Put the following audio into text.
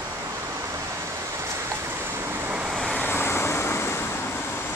(no speech)